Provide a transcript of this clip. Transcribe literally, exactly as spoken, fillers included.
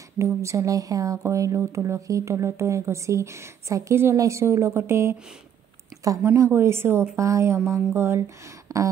ধূপ জ্বলাই সেৱা কৰিলোঁ। তুলসীৰ তলতো এগছি চাকি জ্বলাইছোঁ, লগতে কামনা কৰিছোঁ অপায় অমংগল।